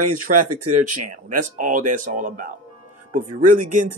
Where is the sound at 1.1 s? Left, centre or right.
Right.